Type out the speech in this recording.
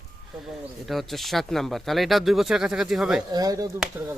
সব রঙ। এটা হচ্ছে 7 নাম্বার। তাহলে এটা 2 বছরের কাছাকাছি হবে? হ্যাঁ, এটাও 2 বছরের।